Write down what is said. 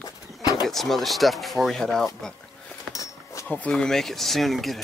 We'll get some other stuff before we head out, but hopefully we make it soon and get a